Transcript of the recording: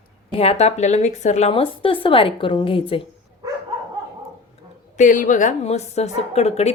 हे आता आपल्याला मिक्सरला मस्त असं बारीक करून घ्यायचंय. तेल बघा मस्त असं कडकडीत.